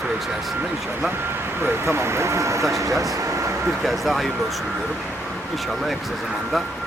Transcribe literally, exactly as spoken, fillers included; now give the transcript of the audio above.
Süre içerisinde inşallah burayı tamamlayıp hizmete açacağız. Bir kez daha hayırlı olsun diyorum. İnşallah en kısa zamanda.